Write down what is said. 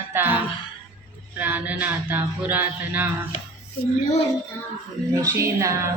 प्राणनाथा पुरातना. पुण्यवंता. पुण्यशीला.